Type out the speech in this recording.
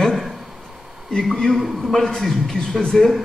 E o que o marxismo quis fazer.